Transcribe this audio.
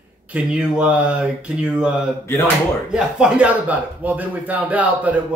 Can you get on board? Yeah, find out about it. Well, then we found out that it